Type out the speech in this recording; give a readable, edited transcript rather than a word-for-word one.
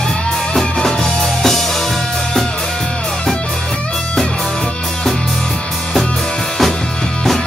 (no speech)